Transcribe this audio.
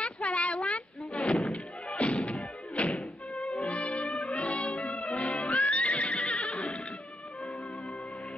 Not what I want, Mr.